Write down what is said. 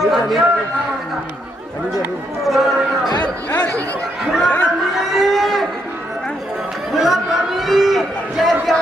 मुला पानी।